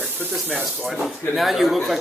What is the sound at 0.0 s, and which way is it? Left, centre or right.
Speech, right.